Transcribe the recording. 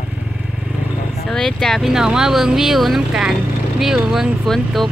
สวัสดีจ้าพี่น้อง มาเบิ่งวิวนำกัน วิวเบิ่งฝนตก